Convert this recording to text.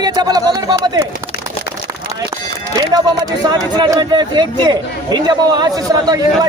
చెప్పాల మొదటి బహుమతి. రెండో బహుమతి సాధించినటువంటి వ్యక్తి ఇంజబాబు ఆశీస్సులతో.